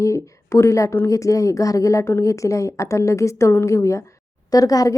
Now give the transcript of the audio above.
ही पुरी लाटून घेतली आहे, घारगे लाटून घेतलेले आहे. आता लगेच तळून घेऊया. तर घारगे.